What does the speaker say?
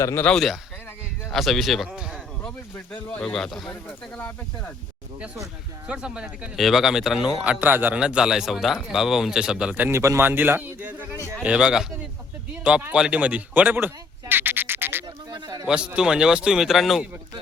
तर राहू द्या, असा विषय फक्त. बघू आता. हे बघा मित्रांनो, 18,000नच झालाय सौदा. बाबा भाऊंच्या शब्दाला त्यांनी पण मान दिला. हे बघा, टॉप क्वालिटी मध्ये. पुढे पुढे. वस्तू म्हणजे वस्तू मित्रांनो.